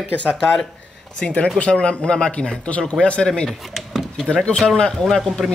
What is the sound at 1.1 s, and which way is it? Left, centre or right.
Speech, left.